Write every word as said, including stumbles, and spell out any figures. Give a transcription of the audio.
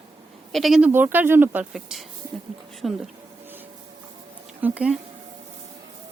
এটা কিন্তু বোরকার জন্য পারফেক্ট। দেখুন, খুব সুন্দর। ওকে।